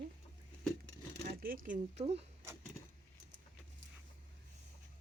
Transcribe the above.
আগে কিন্তু।